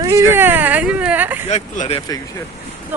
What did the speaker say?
Öyle, öyle. Yaktılar, yapacak bir şey yok.